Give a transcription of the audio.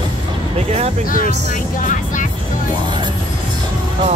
Make it happen, Chris. Oh my gosh, last one.